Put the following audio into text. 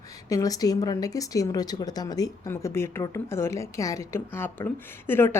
നിങ്ങൾ സ്റ്റീമർ ഉണ്ടെങ്കിൽ സ്റ്റീമർ വെച്ച് കൊടുത്താൽ മതി. നമുക്ക് ബീട്രൂട്ടും അതുപോലെ ക്യാരറ്റും ആപ്പിളും ഇതിലോട്ട്.